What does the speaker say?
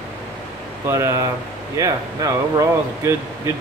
But yeah, no, overall, it's a good